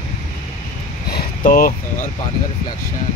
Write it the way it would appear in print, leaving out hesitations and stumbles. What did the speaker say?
तो और पानी का रिफ्लेक्शन।